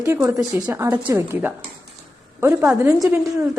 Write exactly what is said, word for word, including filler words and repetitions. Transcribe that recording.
ഇളക്കി കൊടുത്ത ശേഷം അടച്ചു വെക്കുക. ഒരു പതിനഞ്ച് മിനിറ്റിനുള്ളിൽ.